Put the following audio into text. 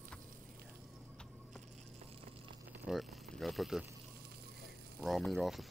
Alright, you gotta put the raw meat off the